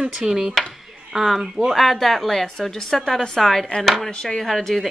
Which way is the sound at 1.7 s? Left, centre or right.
Centre.